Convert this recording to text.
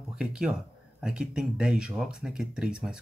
Porque aqui, ó, aqui tem 10 jogos, né? Que é 3 mais